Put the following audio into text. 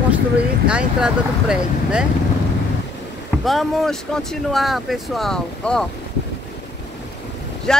Construir a entrada do prédio, né? Vamos continuar, pessoal. Ó, já.